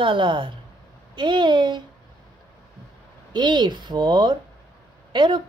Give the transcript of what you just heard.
Color. A. A for aeroplane.